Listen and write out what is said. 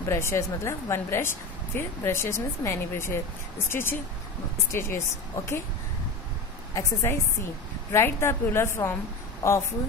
Brushes मतलब one brush, फिर brushes means many brushes. Stitch, stitches. Okay. Exercise C. Write the plural form of.